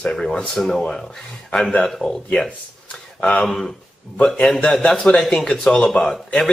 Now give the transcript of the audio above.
Every once in a while. I'm that old, yes. That's what I think it's all about.